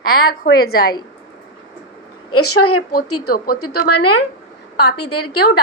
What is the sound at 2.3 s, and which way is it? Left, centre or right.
A woman's voice, left.